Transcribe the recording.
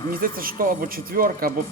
Мені здається, що або четверка, або.